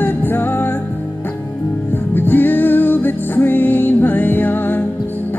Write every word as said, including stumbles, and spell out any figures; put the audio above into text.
Dark with you between my arms.